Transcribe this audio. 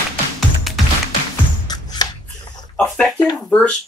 Effective versus